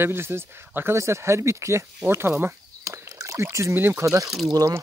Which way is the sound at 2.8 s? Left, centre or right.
Right.